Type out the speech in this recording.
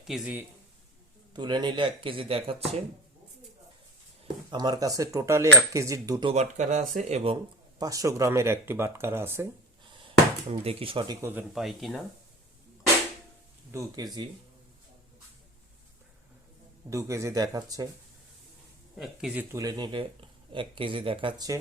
KG তুলে নিলে 1 KG দেখাচ্ছে। আমার কাছে টোটালি 1 কেজির দুটো বাটখারা আছে এবং 500 গ্রামের একটি বাটখারা আছে। আমি দেখি সঠিক ওজন পাই কিনা। 2 কেজি, 2 কেজি দেখাচ্ছে। 1 কেজি তুলে নিলে 1 কেজি দেখাচ্ছে।